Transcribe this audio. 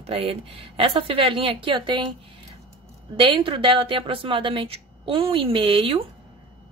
Pra ele. Essa fivelinha aqui, ó, tem... Dentro dela tem aproximadamente 1,5.